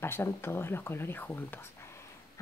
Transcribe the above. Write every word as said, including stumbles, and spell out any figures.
Vayan todos los colores juntos.